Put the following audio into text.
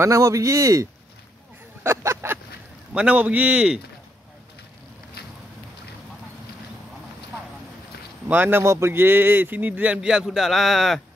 Mana mau pergi? Mana mau pergi? Mana mau pergi? Sini diam-diam sudahlah.